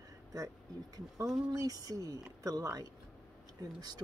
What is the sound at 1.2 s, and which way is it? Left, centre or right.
Speech, centre.